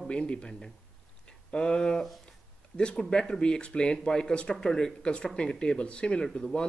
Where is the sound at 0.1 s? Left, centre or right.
Centre.